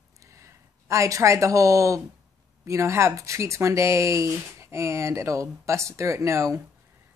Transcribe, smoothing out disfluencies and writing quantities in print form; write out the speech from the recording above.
I tried the whole, you know, have treats one day and it'll bust it through it. No.